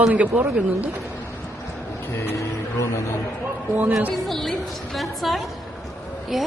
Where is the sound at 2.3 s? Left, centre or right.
Left.